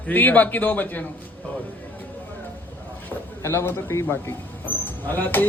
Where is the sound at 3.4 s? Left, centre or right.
Left.